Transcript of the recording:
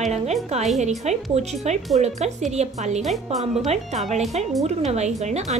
பழங்கள், காய்கறிகள், பூச்சிகள், புழுக்கள், சிறிய பல்லிகள், பாம்புகள், தவளைகள், ஊர்வன வகைகள்னு.